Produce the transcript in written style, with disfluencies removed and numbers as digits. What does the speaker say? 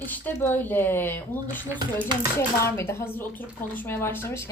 İşte böyle. Onun dışında söyleyeceğim bir şey var mıydı? Hazır oturup konuşmaya başlamışken.